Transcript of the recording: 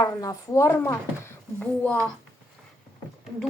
Гарна форма була.